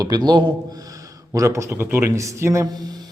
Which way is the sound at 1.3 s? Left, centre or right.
Right.